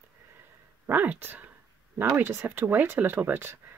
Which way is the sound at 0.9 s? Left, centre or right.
Right.